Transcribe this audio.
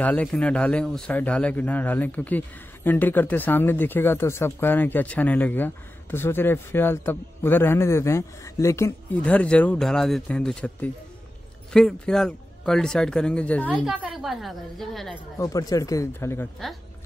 ढाले कि ना ढालें, उस साइड ढाले कि ना ढालें, क्योंकि एंट्री करते सामने दिखेगा तो सब कह रहे हैं कि अच्छा नहीं लगेगा। तो सोच रहे फिलहाल तब उधर रहने देते हैं, लेकिन इधर जरूर ढला देते हैं दो छत्ती। फिर फिलहाल कल डिसाइड करेंगे जब ऊपर चढ़ के ढालेगा।